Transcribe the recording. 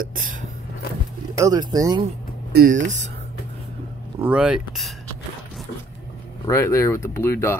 The other thing is right there with the blue dot.